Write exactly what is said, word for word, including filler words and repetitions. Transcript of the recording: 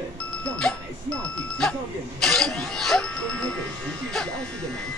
让马来西亚顶级教练培训你，公开给十至十二岁的男。